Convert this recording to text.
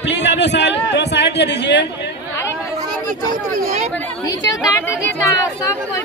Please आप लोग थोड़ा साइड दे दीजिए। नीचे उतार दीजिए सब कोई।